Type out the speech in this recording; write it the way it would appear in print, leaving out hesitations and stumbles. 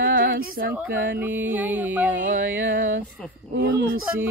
Sakani wa ya unsi.